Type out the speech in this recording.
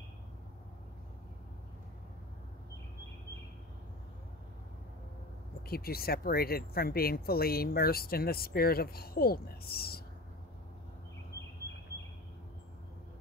Will keep you separated from being fully immersed in the spirit of wholeness.